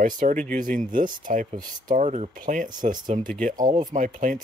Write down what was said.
I started using this type of starter plant system to get all of my plants